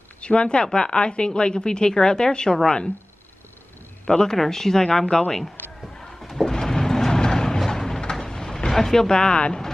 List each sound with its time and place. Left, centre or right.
0.2 s a woman's voice: left
4.1 s a woman's voice: left
5.8 s a sound: left
7.7 s vehicle: centre